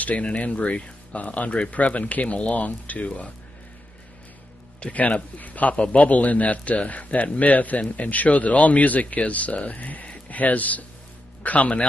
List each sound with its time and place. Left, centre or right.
0.0 s speech: left
4.7 s speech: left